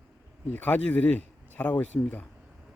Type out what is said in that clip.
이 가지들이 자라고 있습니다.